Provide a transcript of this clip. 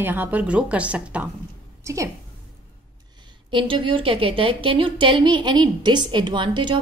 यहाँ पर ग्रो कर सकता हूँ। ठीक है, इंटरव्यूअर क्या कहता है, can you tell me any disadvantage of